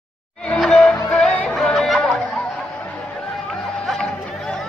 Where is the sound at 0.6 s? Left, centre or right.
Centre.